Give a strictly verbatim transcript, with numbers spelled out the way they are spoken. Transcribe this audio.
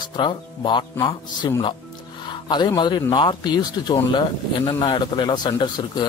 பாட்னா, சிம்லா. அதே மாதிரி north east ஜோனில் என்னென்ன இடத்துல எல்லாம் சென்டர்ஸ் இருக்குது.